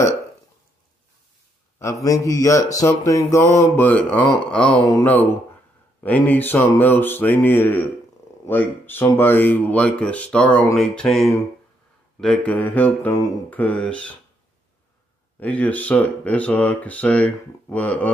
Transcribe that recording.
I think he got something going, but I don't know. They need something else. They need like somebody like a star on their team that could help them, because they just suck. That's all I can say. But